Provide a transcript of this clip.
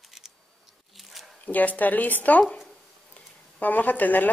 Ya está listo. Vamos a tener la